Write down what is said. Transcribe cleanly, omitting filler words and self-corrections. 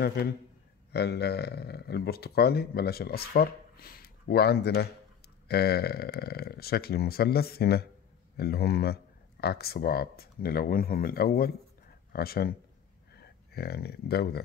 في البرتقالي، بلاش الأصفر. وعندنا شكل المثلث هنا اللي هم عكس بعض، نلونهم الأول عشان يعني ده وده.